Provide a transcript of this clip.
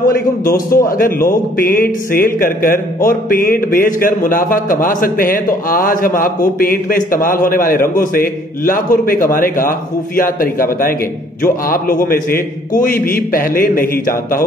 वालेकुम दोस्तों, अगर लोग पेंट सेल कर कर और पेंट बेचकर मुनाफा कमा सकते हैं तो आज हम आपको पेंट में इस्तेमाल होने वाले रंगों से लाखों रुपए कमाने का खुफिया तरीका बताएंगे जो आप लोगों में से कोई भी पहले नहीं जानता।